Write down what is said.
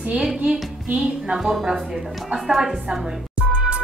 Серьги и набор браслетов. Оставайтесь со мной.